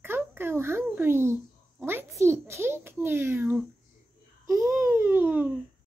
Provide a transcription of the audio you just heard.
Coco hungry. Let's eat cake now. Mmm.